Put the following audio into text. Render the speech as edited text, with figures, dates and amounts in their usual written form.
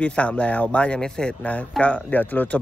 3 แล้วบ้านยังไม่เสร็จนะ ก็เดี๋ยวเราจะ